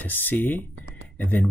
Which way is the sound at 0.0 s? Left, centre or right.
Left.